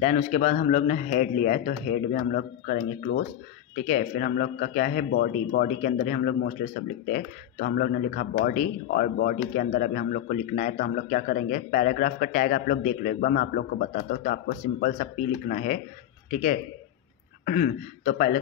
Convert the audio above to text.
Then उसके बाद हम लोग ने हेड लिया है, तो हेड भी हम लोग करेंगे क्लोज, ठीक है। फिर हम लोग का क्या है, बॉडी, बॉडी के अंदर ही हम लोग मोस्टली सब लिखते हैं। तो हम लोग ने लिखा बॉडी, और बॉडी के अंदर अभी हम लोग को लिखना है, तो हम लोग क्या करेंगे, पैराग्राफ का टैग आप लोग देख लो एक बार, मैं आप लोग को बताता हूँ। तो आपको सिंपल सा पी लिखना है, ठीक है। तो पहले।